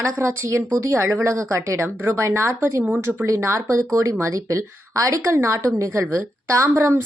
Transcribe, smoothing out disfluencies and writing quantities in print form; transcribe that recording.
மாநகராட்சியின் புதிய அலுவலக கட்டிடம் ரூபாய் 43.40 கோடி மதிப்பில் அடிக்கல் நாட்டும் நிகழ்வு தாம்பரம்.